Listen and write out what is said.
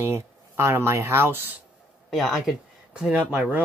Out of my house. Yeah, I could clean up my room.